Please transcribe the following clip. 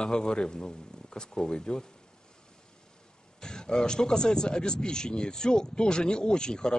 Наговорив, ну, казковий ідіот. Что касается обеспечения, все тоже не очень хорошо.